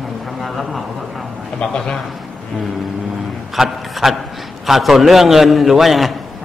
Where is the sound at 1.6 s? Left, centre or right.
Centre.